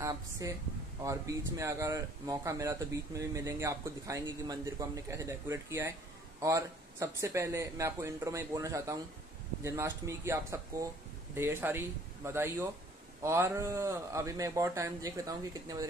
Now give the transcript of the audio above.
आपसे, और बीच में अगर मौका मिला तो बीच में भी मिलेंगे, आपको दिखाएंगे कि मंदिर को हमने कैसे डेकोरेट किया है। और सबसे पहले मैं आपको इंट्रो में ही बोलना चाहता हूँ, जन्माष्टमी की आप सबको ढेर सारी बधाई हो। और अभी मैं एक बार टाइम देख लेता हूँ कि कितने बजे।